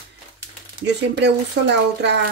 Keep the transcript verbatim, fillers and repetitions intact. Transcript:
Yo siempre uso la otra.